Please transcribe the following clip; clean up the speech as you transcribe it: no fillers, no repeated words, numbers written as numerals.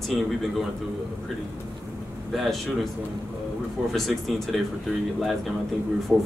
Team, we've been going through a pretty bad shooting slump. We were 4 for 16 today for three. Last game, I think we were 4.